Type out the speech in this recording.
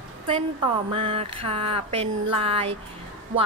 เส้นต่อมาค่ะเป็นลาย